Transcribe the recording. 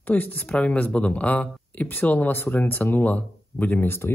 To isté spravíme s bodom A, y súradnica 0 bude miesto y.